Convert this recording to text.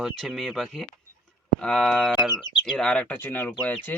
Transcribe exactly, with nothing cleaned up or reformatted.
হচ্ছে মেয়ে পাখি। আর এর আর একটা চেনার উপায় আছে।